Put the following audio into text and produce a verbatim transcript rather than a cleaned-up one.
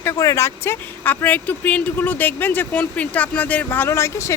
একটা করে রাখছে। আপনারা একটু প্রিন্টগুলো দেখবেন যে কোন প্রিন্টটা আপনাদের ভালো লাগে।